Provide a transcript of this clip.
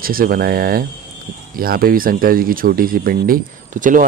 अच्छे से बनाया है। यहाँ पे भी शंकर जी की छोटी सी पिंडी। तो चलो।